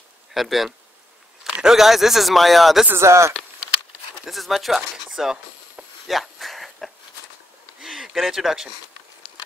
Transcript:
Had been. Anyway, guys, this is my truck. So, yeah. Good introduction.